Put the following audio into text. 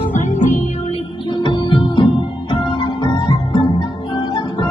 വണ്ടിയൊളിക്കുന്നു.